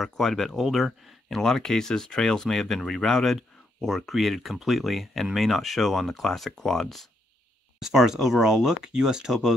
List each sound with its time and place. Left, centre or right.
0.0 s speech: centre
7.8 s speech: centre